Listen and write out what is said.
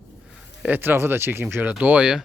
Etrafı da çekeyim şöyle doğayı.